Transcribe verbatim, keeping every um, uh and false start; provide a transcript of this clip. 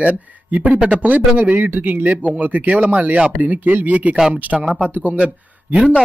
இப்படிப்பட்ட புகைப்படங்கள் வெளியிட்டிருக்கீங்களே, உங்களுக்கு கேவலமா இல்லையா அப்படின்னு கேள்வியே கேட்க ஆரம்பிச்சிட்டாங்கன்னா பாத்துக்கோங்க. இருந்தா.